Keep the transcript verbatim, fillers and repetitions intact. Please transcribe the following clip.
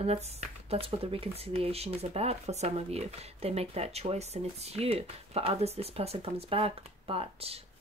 And that's, that's what the reconciliation is about for some of you. They make that choice and it's you. For others, this person comes back, but